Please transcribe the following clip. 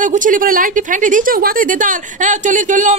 গুছিলি পরে লাইট ফ্যানটি দিয়েছো ওয়াতে দেদার। হ্যাঁ, চলে চললাম।